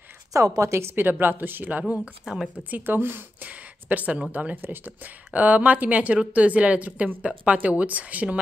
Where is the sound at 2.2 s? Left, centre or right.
Centre.